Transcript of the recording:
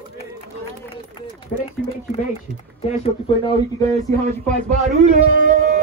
Diferentemente, quem achou que foi Naui que ganhou esse round faz barulho!